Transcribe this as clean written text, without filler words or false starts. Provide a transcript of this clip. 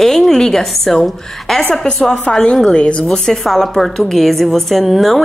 Em ligação, essa pessoa fala inglês, você fala português e você não